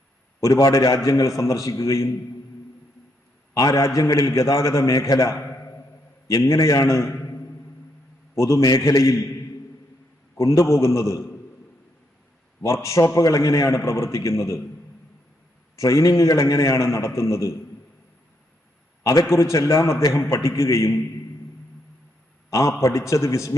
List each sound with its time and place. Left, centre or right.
0.3 s a man's voice: left
3.5 s a man's voice: left
7.3 s music: left
8.4 s a man's voice: left
10.3 s a man's voice: left
12.6 s a man's voice: left
15.8 s a man's voice: left
19.3 s a man's voice: left
22.4 s a man's voice: left